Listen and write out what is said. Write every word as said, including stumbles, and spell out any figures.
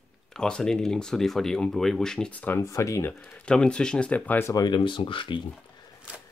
Außerdem die Links zur D V D und Blu-ray, wo ich nichts dran verdiene. Ich glaube, inzwischen ist der Preis aber wieder ein bisschen gestiegen.